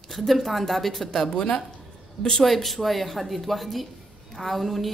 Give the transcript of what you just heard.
خدمت عند عبيد في الطابونة، بشوي بشوية حليت وحدي، عاونوني.